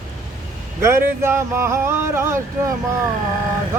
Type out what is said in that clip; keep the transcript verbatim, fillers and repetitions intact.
गर्जा महाराष्ट्र माझा.